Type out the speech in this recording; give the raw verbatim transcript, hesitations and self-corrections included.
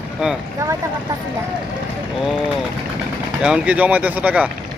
হ্যাঁ। জমাইতে পারতাছি না। ও, এখন কি জমাইতেছো টাকা?